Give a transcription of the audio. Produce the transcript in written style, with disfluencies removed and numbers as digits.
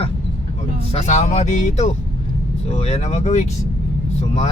Magsasama dito. So ayan na mga gawiks.